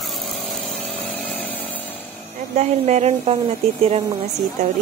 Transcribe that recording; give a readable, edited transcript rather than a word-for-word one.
At dahil meron pang natitirang mga sitaw.